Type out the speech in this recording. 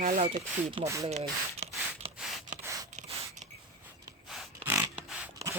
เราจะขีดหมดเลย